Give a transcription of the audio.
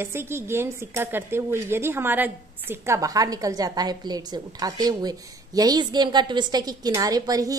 जैसे कि गेम सिक्का करते हुए यदि हमारा सिक्का बाहर निकल जाता है प्लेट से उठाते हुए, यही इस गेम का ट्विस्ट है कि किनारे पर ही।